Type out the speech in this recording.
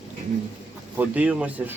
Подивимося,